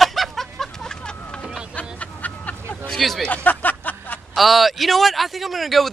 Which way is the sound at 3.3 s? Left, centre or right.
Left.